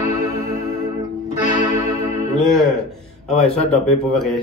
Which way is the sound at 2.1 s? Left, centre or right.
Centre.